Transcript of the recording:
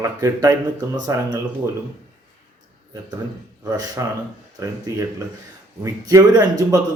കെട്ടായി നിൽക്കുന്ന സ്ഥലങ്ങളിൽ പോലും എത്രയും റഷാണ്. അത്രയും തിയേറ്ററിൽ മിക്കവരും 5ഉം 10ഉം.